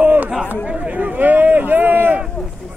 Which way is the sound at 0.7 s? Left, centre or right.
Right.